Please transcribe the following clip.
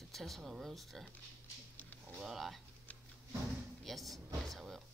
The Tesla Roadster. Or will I? Yes, I will.